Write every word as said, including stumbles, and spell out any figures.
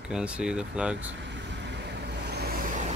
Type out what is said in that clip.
You can see the flags.